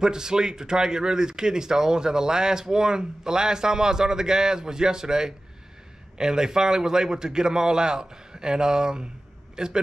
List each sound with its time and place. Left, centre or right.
0.0 s speech: centre